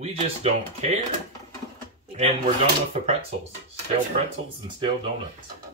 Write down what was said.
We just don't care. And we're done with the pretzels. Stale pretzels and stale donuts.